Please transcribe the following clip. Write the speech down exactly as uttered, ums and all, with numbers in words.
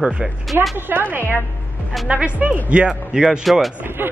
Perfect. You have to show me. I've, I've never seen. Yeah, you gotta show us.